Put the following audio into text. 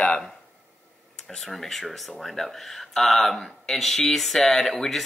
I just want to make sure we're still lined up. And she said, we just